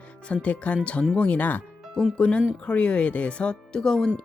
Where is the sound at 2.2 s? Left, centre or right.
Left.